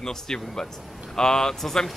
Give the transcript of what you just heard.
Vůbec. A co jsem